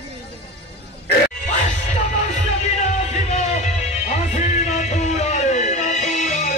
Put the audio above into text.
ଆସି ମଥୁରାରେ।